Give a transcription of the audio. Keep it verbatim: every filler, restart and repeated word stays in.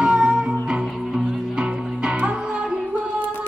I love you more.